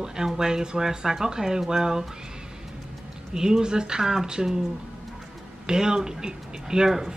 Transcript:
In ways where it's like, okay, well, use this time to build your